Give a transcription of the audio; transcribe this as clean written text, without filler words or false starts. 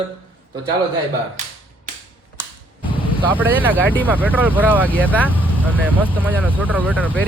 તો ચાલો જાય બહાર. તો આપણે છે ને ગાડીમાં પેટ્રોલ ભરાવા ગયા હતા અને મસ્ત મજાનો સ્વેટર વેટર પહેરી.